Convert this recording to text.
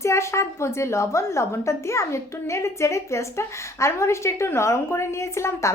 আর স্বাদ বুঝে লবণটা দিয়ে আমি একটু নেড়ে চেড়ে পেঁয়াজটা আর মরিচটা একটু নরম করে নিয়েছিলাম।